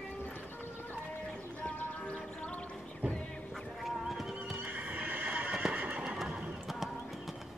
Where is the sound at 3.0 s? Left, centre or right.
Right.